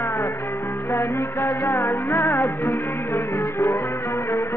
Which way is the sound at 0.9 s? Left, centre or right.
Left.